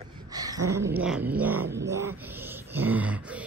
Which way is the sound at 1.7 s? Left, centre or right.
Centre.